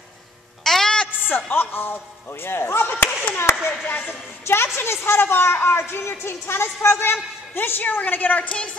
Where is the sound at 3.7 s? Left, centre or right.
Left.